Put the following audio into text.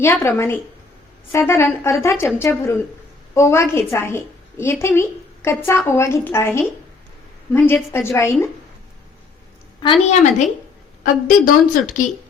याप्रमाणे साधारण अर्धा चमचा भरून ओवा घ्यायचा आहे. येथे मी कच्चा ओवा घेतला आहे, म्हणजेच अजवाईन. आणि यामध्ये अगदी 2 चुटकी.